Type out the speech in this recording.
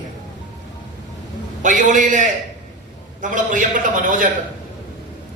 പയ്യോളിയിലെ നമ്മുടെ പ്രിയപ്പെട്ട മനോജേട്ടൻ.